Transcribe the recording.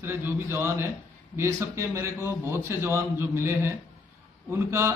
जो भी जवान है, बीएसएफ के मेरे को बहुत से जवान जो मिले हैं, उनका।